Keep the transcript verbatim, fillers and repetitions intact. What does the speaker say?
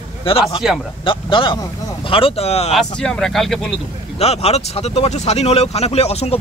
দাদা, আসছি আমরা। দাদা ভারত আসছি আমরা, কালকে বলে দেবো। দাদা, ভারত সাতাত্তর বছর স্বাধীন হলেও খানাকুলে অসংখ্য।